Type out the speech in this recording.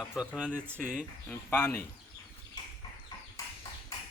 প্রথমে দিচ্ছি পানি।